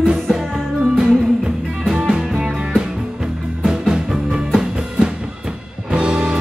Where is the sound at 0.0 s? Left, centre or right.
Right.